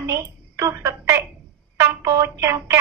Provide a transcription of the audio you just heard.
នេះ ទសតិសម្ពោជ្ឈង្គៈ។